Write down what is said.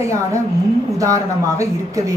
முன் உதாரணமாக இருக்க.